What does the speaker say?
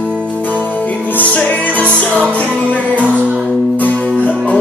You could say that something is.